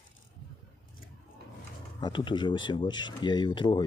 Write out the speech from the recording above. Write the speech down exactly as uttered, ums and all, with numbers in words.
А тут уже ось, бачиш, я його трогаю.